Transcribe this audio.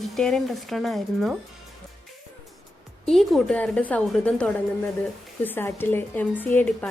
Vegetarian restaurant ആയിരുന്നു. ഈ കൂട്ടുകാരുടെ സൗഹൃദം തുടങ്ങുന്നത് കുസാറ്റിലെ MCA.